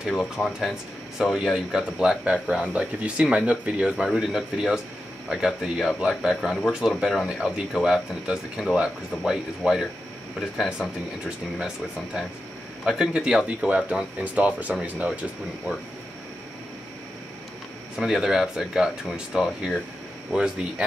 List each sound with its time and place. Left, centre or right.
0.1 s speech: centre
17.9 s speech: centre